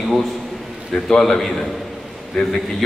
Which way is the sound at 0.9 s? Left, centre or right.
Centre.